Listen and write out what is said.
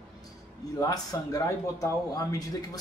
Ir lá sangrar e botar a medida que você.